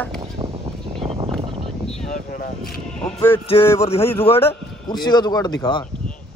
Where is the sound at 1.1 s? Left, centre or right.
Centre.